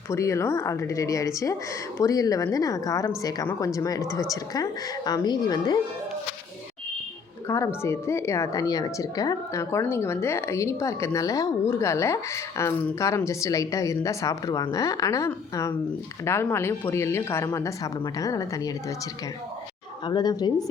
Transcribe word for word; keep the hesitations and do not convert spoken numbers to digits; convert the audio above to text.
பொரியலும் already ready ஆகிடுச்சு. பொரியலில் வந்து நான் காரம் சேர்க்காம கொஞ்சமாக எடுத்து வச்சுருக்கேன். மீதி வந்து காரம் சேர்த்து தனியாக வச்சுருக்கேன். குழந்தைங்க வந்து இனிப்பாக இருக்கிறதுனால ஊறுகாயில் காரம் ஜஸ்ட்டு லைட்டாக இருந்தால் சாப்பிட்ருவாங்க. ஆனால் டால்மாலையும் பொரியல்லையும் காரமாக இருந்தால் சாப்பிட மாட்டாங்க. அதனால் தனியாக எடுத்து வச்சுருக்கேன். அவ்வளோதான் ஃப்ரெண்ட்ஸ்.